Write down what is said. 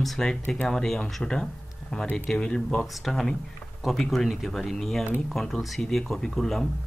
Slide থেকে আমার এই অংশটা, আমার এই টেবিল বক্সটা আমি কপি করে নিতে পারি। নিয়ে আমি কন্ট্রোল সি দিয়ে কপি করলাম।